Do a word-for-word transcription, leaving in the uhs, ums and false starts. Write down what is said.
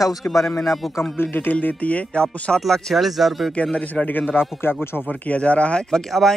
उसके बारे में मैंने आपको कंप्लीट डिटेल दे दी है। आपको सात लाख छियालीस हजार रुपए के अंदर इस गाड़ी के अंदर आपको क्या कुछ ऑफर किया जा रहा है। बाकी अब आएंगे।